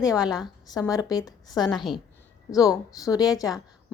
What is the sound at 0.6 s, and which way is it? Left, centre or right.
A woman's voice, centre.